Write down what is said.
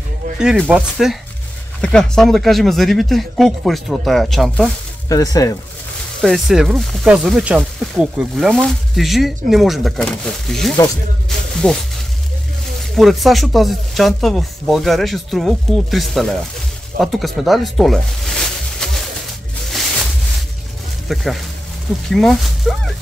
И рибаците. Така, само да кажем за рибите, колко пари струва тая чанта? 50 евро. 50 евро. Показваме чантата колко е голяма. Тежи, не можем да кажем колко тежи. Доста. Доста. Според Сашо тази чанта в България ще струва около 300 лева. А тук сме дали 100 лева. Така, тук има.